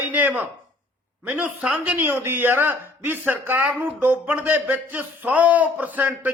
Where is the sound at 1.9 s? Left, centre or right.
Right.